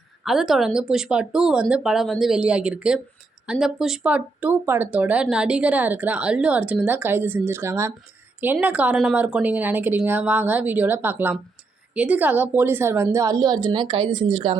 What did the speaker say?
அதை தொடர்ந்து புஷ்பா 2 வந்து படம் வந்து வெளியாகியிருக்கு. அந்த புஷ்பா 2 படத்தோட நடிகராக இருக்கிற அல்லு அர்ஜுனை தான் கைது செஞ்சுருக்காங்க. என்ன காரணமாக இருக்கும் நீங்கள் நினைக்கிறீங்க? வாங்க வீடியோவில் பார்க்கலாம். எதுக்காக போலீஸார் வந்து அல்லு அர்ஜுனை கைது செஞ்சுருக்காங்க?